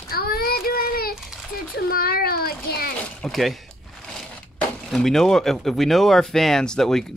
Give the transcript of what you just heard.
I want to do it to tomorrow again. Okay. And we know if we know our fans that we.